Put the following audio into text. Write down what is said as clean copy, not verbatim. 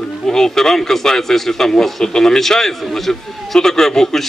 Бухгалтерам касается, если там у вас что-то намечается, значит, что такое бухучет?